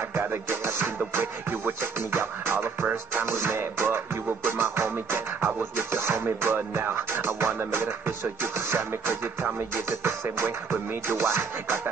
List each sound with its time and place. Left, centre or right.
0.1 s music: right